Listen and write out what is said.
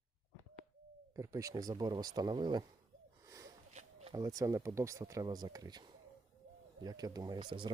Кирпичний забор встановили, але це неподобство треба закрити. Як я думаю, це зробити.